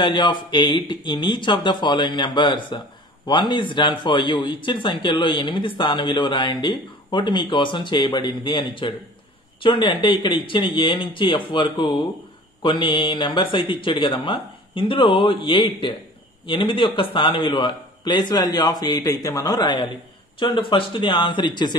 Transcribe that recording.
Value of 8 in each of the following numbers. One is done for you. ఇచ్చిన సంఖ్యల్లో 8 స్థాన విలువ రాయండి, ఒకటి మీకోసం చేయబడింది అని ఇచ్చాడు. చూడండి, అంటే ఇక్కడ ఇచ్చిన ఏ నుంచి ఎఫ్ వరకు కొన్ని నెంబర్స్ అయితే ఇచ్చాడు కదమ్మా. ఇందులో 8 యొక్క స్థాన విలువ, place value of 8 అయితే మనం రాయాలి. చూడండి, first the answer ఇచ్చేసి.